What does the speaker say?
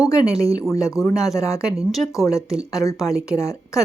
யோக நிலையில் உள்ள குருநாதராக நின்ற கோலத்தில் அருள் பாலிக்கிறார்.